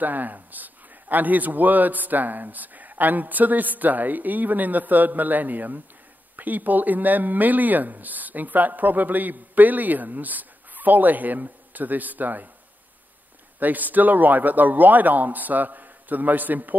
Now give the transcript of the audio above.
Stands, and his word stands. And to this day, even in the third millennium, people in their millions, in fact probably billions, follow him to this day. They still arrive at the right answer to the most important